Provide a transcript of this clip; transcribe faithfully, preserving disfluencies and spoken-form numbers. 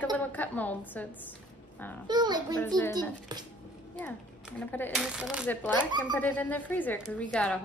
A little cup mold, so it's, I don't know. No, like when you did. Yeah, I'm gonna put it in this little Ziploc and put it in the freezer because we got a